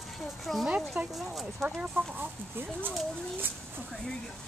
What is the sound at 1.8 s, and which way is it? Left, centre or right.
Speech, right.